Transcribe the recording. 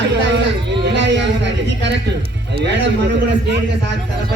ఇలా ఇలా వేయాలి సార్, ఇది కరెక్ట్ మేడం. మనం కూడా స్ట్రైట్ గా సార్.